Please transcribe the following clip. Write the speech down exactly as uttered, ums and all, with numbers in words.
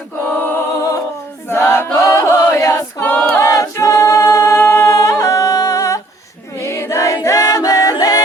За кого я схочу, віддайте мене.